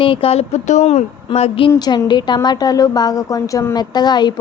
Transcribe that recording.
కలుపుతూ మగ్గించండి. టమాటాలు బాగా కొంచెం మెత్తగా అయిపో.